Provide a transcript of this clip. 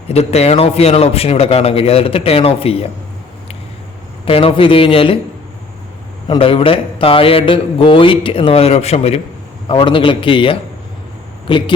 ഇത് turn of ചെയ്യാനുള്ള option ഇവിടെ കാണാൻ കഴിയും. അതെടുത്ത് ടേൺ ഓഫ് ചെയ്യുക. ടേൺ ഓഫ് ചെയ്ത് കഴിഞ്ഞാൽ ഉണ്ടോ, ഇവിടെ താഴെയായിട്ട് ഗോയിറ്റ് എന്ന് പറയുന്നൊരു ഓപ്ഷൻ വരും. അവിടെ നിന്ന് ക്ലിക്ക് ചെയ്യുക. ക്ലിക്ക്.